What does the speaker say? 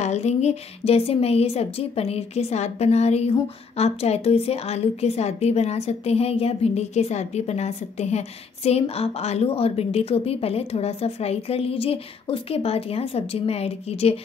डाल देंगे। जैसे मैं ये सब्जी पनीर के साथ बना रही हूँ, आप चाहे तो इसे आलू के साथ भी बना सकते हैं या भिंडी के साथ भी बना सकते हैं। सेम आप आलू और भिंडी को भी पहले थोड़ा सा फ्राई कर लीजिए, उसके बाद यहाँ सब्जी में ऐड कीजिए।